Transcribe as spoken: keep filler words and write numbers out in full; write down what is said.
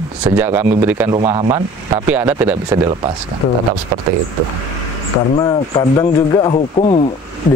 Sejak kami berikan pemahaman, tapi adat tidak bisa dilepaskan. Betul. Tetap seperti itu. Karena kadang juga hukum.